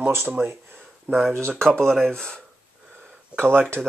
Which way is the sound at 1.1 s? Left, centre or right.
Right.